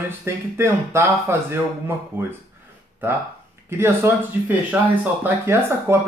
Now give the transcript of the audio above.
A gente tem que tentar fazer alguma coisa, tá? Queria só, antes de fechar, ressaltar que essa cópia